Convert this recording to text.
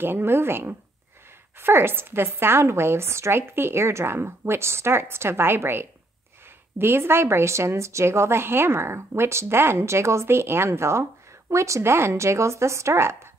moving. First, the sound waves strike the eardrum, which starts to vibrate. These vibrations jiggle the hammer, which then jiggles the anvil, which then jiggles the stirrup.